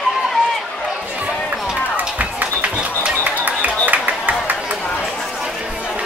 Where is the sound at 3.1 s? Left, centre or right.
Right.